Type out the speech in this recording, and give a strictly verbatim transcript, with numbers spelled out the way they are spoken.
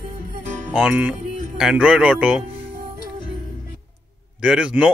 On Android Auto, there is no